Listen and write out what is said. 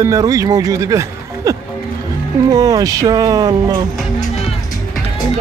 النرويج موجودة بها. ما شاء الله.